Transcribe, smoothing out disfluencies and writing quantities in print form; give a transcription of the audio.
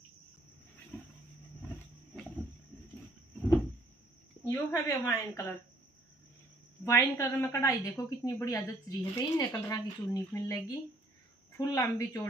यो है वे wine colour, wine colour में कढ़ाई देखो कितनी बढ़िया जच रही है। इन कलर की चुन्नी मिलेगी, फुल लंबी चौड़ी।